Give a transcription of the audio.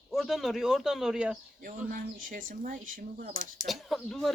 Oradan oraya, oradan oraya. Ya onların işesi mi var, işi mi var başka? Duvar.